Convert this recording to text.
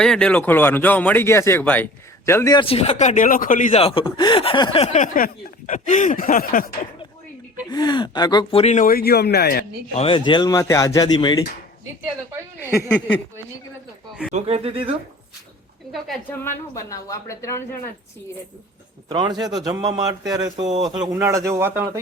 અહીંયા ડેલો ખોલવાનું જો મળી ગયા છે એક ભાઈ. જલ્દી હર્ષી કાકા, ડેલો ખોલી જાઓ. આ કોઈક પૂરીને હોઈ ગયો અમને અહીંયા. હવે જેલમાંથી આઝાદી મળી. દિત્યા તો કહ્યું ને, કોઈ નીકળે તો કહું. શું કહેતી હતી તું? એમ તો કે જમવાનું શું બનાવવું? આપણે ત્રણ જણા જ છીએ એટલે. ત્રણ છે તો જમવામાં અત્યારે તો થોડુંક ઉનાળા જેવું વાતાવરણ થઈ.